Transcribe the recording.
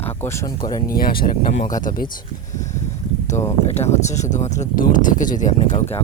আকর্ষণ করে নিয়ে আসার একটা মগা তাবিজ। তো এটা হচ্ছে শুধুমাত্র দূর থেকে যদি আপনি কাউকে।